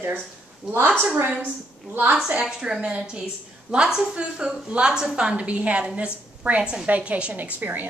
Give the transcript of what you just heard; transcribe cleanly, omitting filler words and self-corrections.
There's lots of rooms, lots of extra amenities, lots of foo-foo, lots of fun to be had in this Branson vacation experience.